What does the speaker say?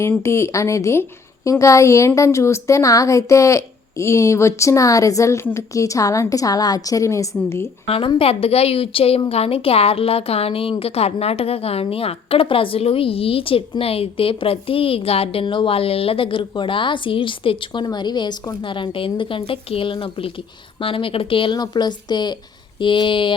ఏంటి అనేది. ఇంకా ఏంటని చూస్తే నాకైతే ఈ వచ్చిన రిజల్ట్కి చాలా అంటే చాలా ఆశ్చర్యం వేసింది. మనం పెద్దగా యూజ్ చేయం కానీ కేరళ కానీ ఇంకా కర్ణాటక కానీ అక్కడ ప్రజలు ఈ చెట్టును అయితే ప్రతి గార్డెన్లో వాళ్ళ ఇళ్ళ దగ్గర కూడా సీడ్స్ తెచ్చుకొని మరీ వేసుకుంటున్నారంట. ఎందుకంటే కీళ్ళ నొప్పులకి. మనం ఇక్కడ కీళ్ళ నొప్పులు వస్తే ఏ